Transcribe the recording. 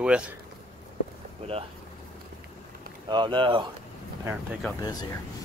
With, but oh no, parent pickup is here.